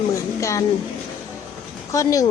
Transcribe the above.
เหมือนกัน ข้อ 1